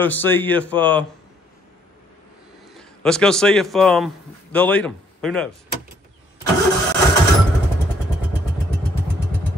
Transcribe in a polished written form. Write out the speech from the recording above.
Let's go see if they'll eat them. Who knows?